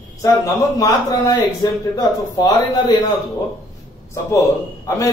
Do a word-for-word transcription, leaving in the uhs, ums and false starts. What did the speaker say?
Sir, ನಮಗ್ ಮಾತ್ರನ exempted ಅಥವಾ foreigner ಏನಾದ್ರು ಸಪೋಸ್ ಅಮೆರಿಕ.